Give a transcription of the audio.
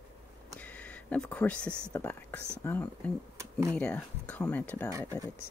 And of course, this is the box. I made a comment about it, but it's